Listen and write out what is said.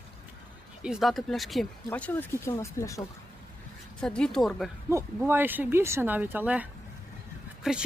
І здати пляшки. Бачили, скільки в нас пляшок? Це дві торби. Ну, буває ще більше навіть, але.